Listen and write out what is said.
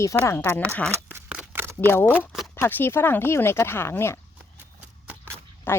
ฝรั่งกันนะคะ เดี๋ยวผักชีฝรั่งที่อยู่ในกระถางเนี่ย